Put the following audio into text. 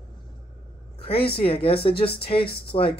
Crazy, I guess. It just tastes like